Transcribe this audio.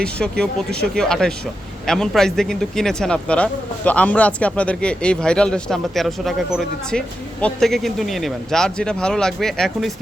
2300, কেউ 2500, কেউ 2800, এমন প্রাইস দিয়ে কিন্তু কিনেছেন আপনারা। তো আমরা আজকে আপনাদেরকে এই ভাইরাল ড্রেসটা আমরা 1300 টাকা করে দিচ্ছি। প্রত্যেকে কিন্তু নিয়ে নেবেন, যার যেটা ভালো লাগবে এখনই।